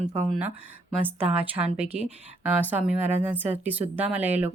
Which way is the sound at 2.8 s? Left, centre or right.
Centre.